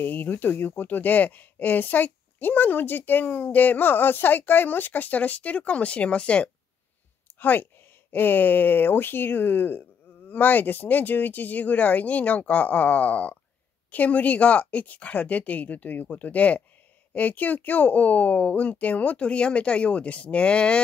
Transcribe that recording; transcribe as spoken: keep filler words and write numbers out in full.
いるということで、えー、再今の時点で、まあ、再開もしかしたらしてるかもしれません。はい。えー、お昼前ですね、じゅういちじぐらいになんか、あー、煙が駅から出ているということで、えー、急遽、運転を取りやめたようですね。